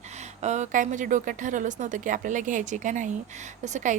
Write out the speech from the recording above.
काय म्हणजे डोक्यात ठरवलंच नव्हतं की आपल्याला घ्यायची का नाही. तसं काही.